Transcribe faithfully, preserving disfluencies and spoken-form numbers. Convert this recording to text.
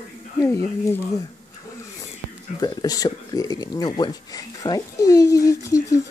Yeah, yeah, yeah, yeah. Bella's so big and no one. Hi.